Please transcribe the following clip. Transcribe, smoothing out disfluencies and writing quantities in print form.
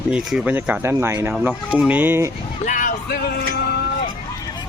นี่คือบรรยากาศด้านในนะครับเนาะพรุ่งนี้